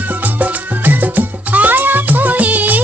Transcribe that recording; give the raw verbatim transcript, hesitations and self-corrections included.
आया कोई।